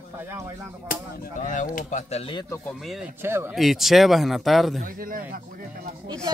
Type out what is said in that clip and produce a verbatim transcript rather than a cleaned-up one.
Entonces hubo pastelito, comida y cheva. Y chevas en la tarde.